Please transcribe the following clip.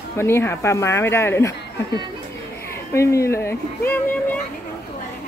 วันนี้หาปลาม้าไม่ได้เลยนะ ไม่มีเลยเมียวเมียวเมียว